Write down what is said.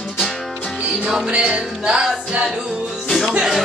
Y no prendas la luz.